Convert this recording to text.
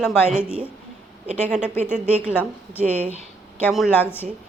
বাইরে দিয়ে এটা এখানটা পেতে দেখলাম যে কেমন লাগছে।